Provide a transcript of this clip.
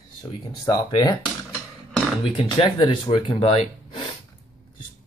So we can stop it, and we can check that it's working by just